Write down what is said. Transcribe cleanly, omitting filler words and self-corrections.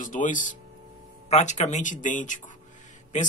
Os dois praticamente idêntico. Pensa.